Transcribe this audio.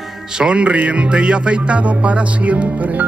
Sonriente y afeitado para siempre.